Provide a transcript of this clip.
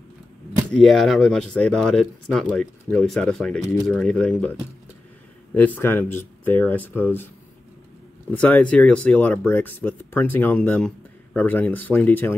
Yeah, not really much to say about it. It's not like really satisfying to use or anything, but it's kind of just there, I suppose. On the sides here, you'll see a lot of bricks with printing on them representing this flame detailing.